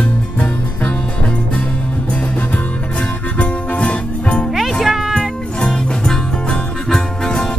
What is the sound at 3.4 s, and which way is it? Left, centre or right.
Music, left.